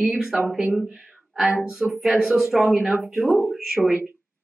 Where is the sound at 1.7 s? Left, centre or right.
Centre.